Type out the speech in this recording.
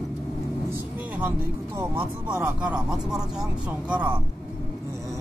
西名阪で行くと松原ジャンクションから、